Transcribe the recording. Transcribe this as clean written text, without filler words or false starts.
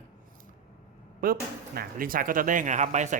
ปุ๊บนะลิ้นชักก็จะเด้งนะครับใบเสร็จ